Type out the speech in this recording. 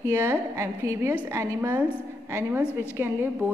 Here amphibious animals, animals which can live both